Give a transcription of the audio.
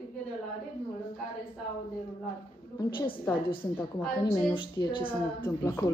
Privire la ritmul în care s-au derulat lucrările. În ce stadiu sunt acum? Că nimeni nu știe ce se întâmplă acolo.